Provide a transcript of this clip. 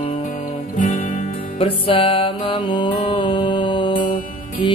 Bersamamu.